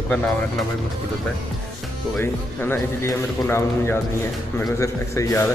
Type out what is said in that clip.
का नाम रखना बड़ी मुश्किल होता है तो भाई, है ना, इसलिए मेरे को नाम याद नहीं है, मेरे को सिर्फ एक्सा ही याद है।